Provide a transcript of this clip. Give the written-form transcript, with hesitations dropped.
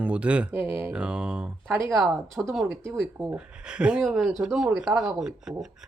모드? 예, 예, 예. 어. 다리가 저도 모르게 뛰고 있고 공이 오면 저도 모르게 따라가고 있고.